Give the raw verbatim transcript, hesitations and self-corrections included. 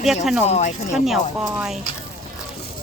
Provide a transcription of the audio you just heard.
เรียกขนมข้าวเหนียวกอย